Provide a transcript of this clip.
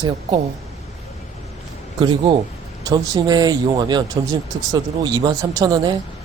꼭. 그리고 점심에 이용하면 점심 특선으로 23,000원에.